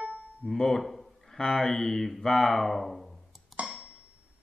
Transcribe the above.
1, 2 vào.